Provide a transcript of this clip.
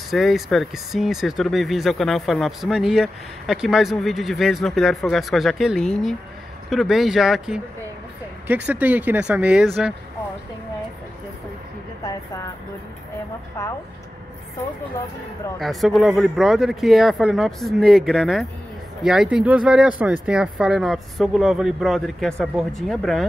Vocês? Espero que sim. Sejam todos bem-vindos ao canal Phalaenopsis Mania. Aqui mais um vídeo de vendas no Orquidário Fogaça com a Jaqueline. Tudo bem, Jaque? Tudo bem, você? O que que você tem aqui nessa mesa? Ó, eu tenho essa aqui, essa orquídea, tá? Essa é uma FAL Sogo Lovely Brother. A Sogo Lovely Brother, que é a Phalaenopsis negra, né? Isso. E aí tem duas variações. Tem a Phalaenopsis Sogo Lovely Brother, que é essa bordinha branca.